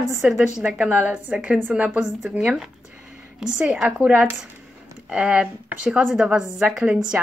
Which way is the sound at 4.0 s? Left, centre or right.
Right.